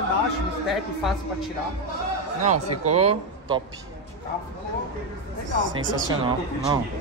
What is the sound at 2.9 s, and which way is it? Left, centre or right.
Speech, centre.